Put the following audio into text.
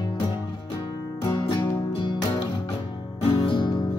(no speech)